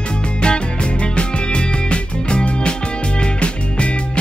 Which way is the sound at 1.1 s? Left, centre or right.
Left.